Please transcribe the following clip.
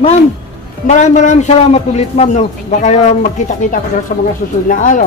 Ma'am, maraming maraming salamat ulit, ma'am, no. Baka magkita-kita ko sa mga susunod na araw.